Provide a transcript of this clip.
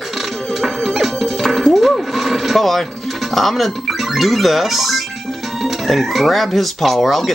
Woo! Bye-bye. I'm gonna do this, then grab his power. I'll get